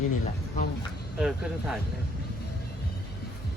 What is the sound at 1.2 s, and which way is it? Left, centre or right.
Speech, centre.